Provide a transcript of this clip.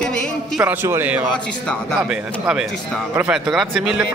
Eventi. Però ci voleva. Però ci sta, dai. Va bene, va bene. Ci sta. Perfetto, grazie mille.